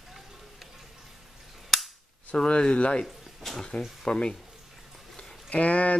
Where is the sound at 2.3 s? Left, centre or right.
Left.